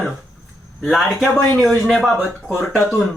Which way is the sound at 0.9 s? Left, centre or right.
Centre.